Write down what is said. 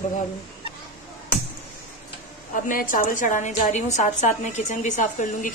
अब मैं चावल चढ़ाने जा रही हूँ, साथ साथ मैं किचन भी साफ कर लूंगी।